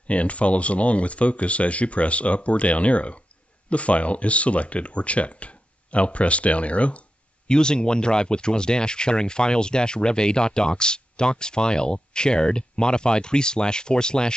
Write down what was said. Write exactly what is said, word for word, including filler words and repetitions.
and follows along with focus as you press up or down arrow. The file is selected or checked. I'll press down arrow. Using OneDrive with Jaws dash sharing files dash rev a dot docs, docs file, shared, modified three slash four slash.